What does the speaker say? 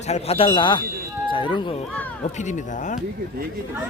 잘 봐달라. 자, 이런 거 어필입니다.